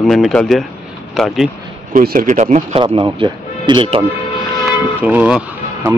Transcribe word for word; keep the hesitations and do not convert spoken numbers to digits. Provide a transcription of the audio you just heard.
में निकाल दिया ताकि कोई सर्किट अपना ख़राब ना हो जाए इलेक्ट्रॉनिक। तो हम।